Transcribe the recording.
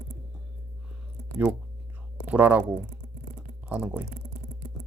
6 구라라고 하는 거예요.